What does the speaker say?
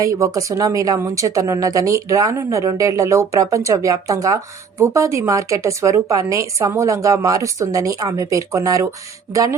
ఒక సునామీలా ముంచెత్తనున్నదని, రానున్న 2 ఏళ్లలో ప్రపంచ వ్యాప్తంగా ఉపాధి మార్కెట్ స్వరూపాన్నే సమూలంగా మారుస్తుందని ఆమె పేర్కొన్నారు.